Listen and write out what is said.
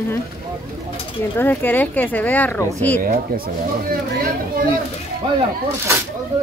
Y entonces querés que se vea rojito. Que se vea rojito. Vaya, porfa.